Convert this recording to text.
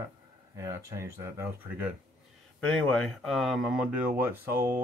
Yeah, I changed that. That was pretty good. But anyway, I'm going to do a what sold.